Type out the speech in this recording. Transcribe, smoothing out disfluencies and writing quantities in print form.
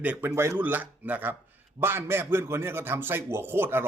ด็กๆเป็นวัยรุ่นละนะครับ บ้านแม่เพื่อนคนนี้ก็ทำไส้อั่วโคตรอร่อย